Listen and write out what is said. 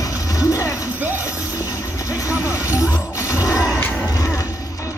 Nerf this! Take cover!